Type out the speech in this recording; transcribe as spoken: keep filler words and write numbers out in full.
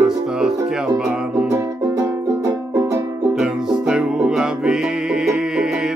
Starka band. Den stora.